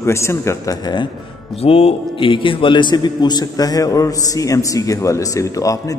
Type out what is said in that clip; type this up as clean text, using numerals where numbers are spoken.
Question करता है वो ए के हवाले से भी पूछ सकता है और CMC के हवाले से भी। तो आपने।